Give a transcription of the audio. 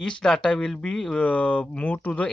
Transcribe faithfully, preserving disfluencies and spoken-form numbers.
Each data will be uh, moved to the.